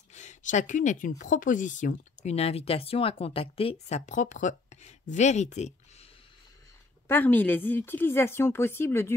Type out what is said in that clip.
Chacune est une proposition, une invitation à contacter sa propre vérité. Parmi les utilisations possibles du